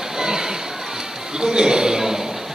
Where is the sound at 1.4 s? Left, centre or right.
Right.